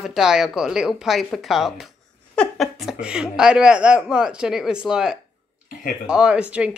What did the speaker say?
Day I got a little paper cup. Yeah. I had about that much, and it was like heaven. I was drinking.